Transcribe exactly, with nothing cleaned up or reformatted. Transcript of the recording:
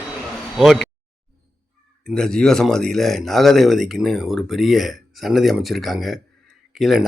Okay. இந்த ஜீவசமாதியில் நாகதேவதைக்குன்னு ஒரு பெரிய சன்னதி அமைச்சிருக்காங்க. கீழே.